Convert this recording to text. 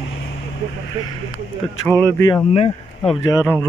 तो छोड़ दिया हमने, अब जा रहा हूँ।